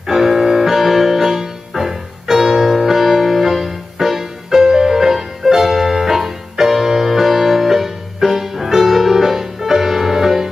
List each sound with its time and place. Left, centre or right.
0.0 s music: centre